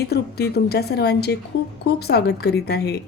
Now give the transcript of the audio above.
तृप्ती तुमच्या सर्वांचे खूप खूप स्वागत करीत आहे.